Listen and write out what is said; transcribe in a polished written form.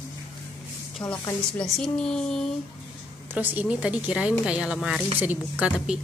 Colokan di sebelah sini. Terus ini tadi kirain kayak lemari bisa dibuka, tapi